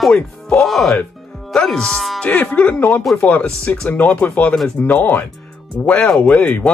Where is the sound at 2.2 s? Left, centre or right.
Centre.